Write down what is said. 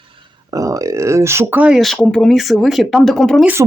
Шукаєш компроміси, вихід там, де компромісу.